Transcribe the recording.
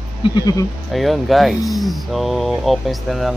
Ayun guys. So, opens na lang.